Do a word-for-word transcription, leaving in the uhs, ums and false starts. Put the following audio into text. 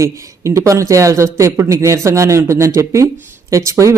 ఇంటి పనులు చేయాల్సి వస్తే ఎప్పుడు నీకు నీరసంగానే ఉంటుందని చెప్పి రెచ్చిపోయి.